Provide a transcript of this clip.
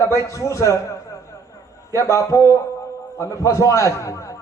ભાઈ શું છે? કે બાપુ અમે ફસવાણા છીએ.